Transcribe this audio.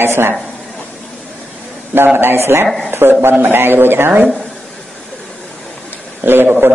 យស្លាប់ ដល់ម្ដាយស្លាប់ ធ្វើបុណ្យម្ដាយរួចហើយ លាប្រពន្ធ។